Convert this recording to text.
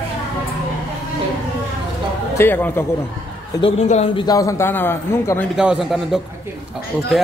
Sí, ya cuando está oscuro. El Doc nunca lo ha invitado a Santa Ana, ¿va? Nunca lo ha invitado a Santa Ana el Doc. Usted.